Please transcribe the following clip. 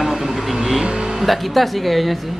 Mau ke Bukittinggi. Enggak kita sih kayaknya sih.